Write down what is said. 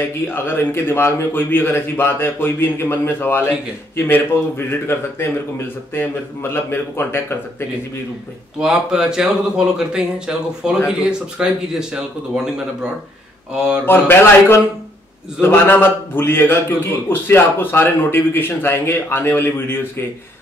कि अगर इनके दिमाग में कोई भी अगर ऐसी बात है, कोई भी इनके मन में सवाल है, ये मेरे को विजिट कर सकते हैं, मेरे को मिल सकते हैं, मतलब मेरे को कांटेक्ट कर सकते हैं किसी भी रूप में। तो आप चैनल को तो फॉलो करते ही हैं, चैनल को फॉलो कीजिए, सब्सक्राइब कीजिए इस चैनल को, the wandering man abroad, और बेल आइकन दबाना मत भूलिएगा, क्योंकि उससे आपको सारे नोटिफिकेशंस आएंगे आने वाले वीडियोस के।